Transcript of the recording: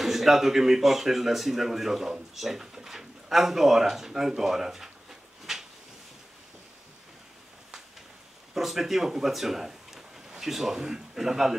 Il dato che mi porta il sindaco di Rotondo. Ancora. Prospettive occupazionali. Ci sono, e la valle.